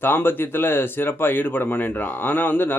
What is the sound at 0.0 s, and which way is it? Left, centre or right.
Speech, left.